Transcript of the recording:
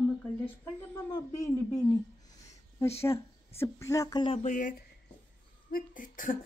Mă, că le spală mama bine, bine. Așa, să placă la băiat. Uite tu.